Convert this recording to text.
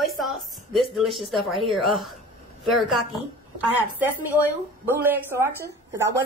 Sauce, this delicious stuff right here. Ugh, furikake. I have sesame oil, bootleg sriracha, because I wasn't.